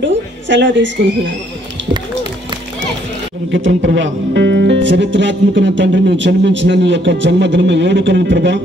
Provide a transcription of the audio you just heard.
సెలవు తీసుకుంటున్నాను. ప్రభా, చరిత్రాత్మక తండ్రి నువ్వు జన్మించిన నీ యొక్క జన్మదినమ వేడుకలను ప్రభా.